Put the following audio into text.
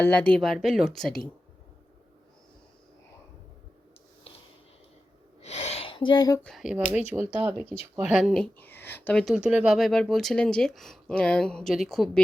জানলা দিয়ে বাড়বে লোডশেডিং। যাই হোক, এভাবেই চলতে হবে, কিছু করার নেই। তবে তুলতুলের বাবা এবার বলছিলেন যে যদি খুব